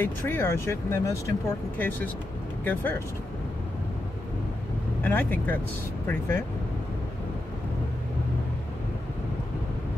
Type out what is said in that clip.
Triage it, and their most important cases go first. And I think that's pretty fair.